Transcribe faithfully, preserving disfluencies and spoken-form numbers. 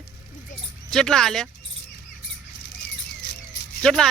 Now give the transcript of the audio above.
કેટલા આલ્યા? કેટલા?